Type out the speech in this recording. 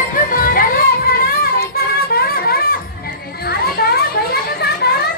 चलिए।